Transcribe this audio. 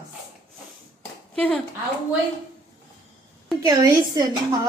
આવું હોય. કે હશે ને એમાં.